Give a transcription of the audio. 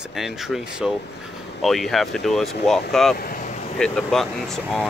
Entry. So all you have to do is walk up, hit the buttons on.